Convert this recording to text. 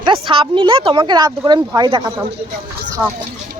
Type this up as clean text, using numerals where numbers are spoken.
একটা সাপ নিলে তোমাকে রাত করে আমি ভয় দেখাতাম। সাপ।